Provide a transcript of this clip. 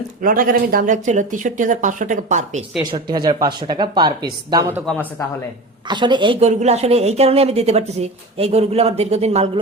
লটাকার আমি দাম রাখছিল 63,500 টাকা পার পিস। 63,500 টাকা পার পিস। দামও তো কম আছে তাহলে। আসলে এই গরুগুলো আসলে এই কারণে আমি দিতে পারতেছি, এই গরুগুলো আমার দীর্ঘদিন মালগুলো।